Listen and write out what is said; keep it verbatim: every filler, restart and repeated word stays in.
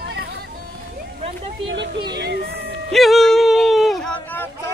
From the Philippines. Yoo-hoo!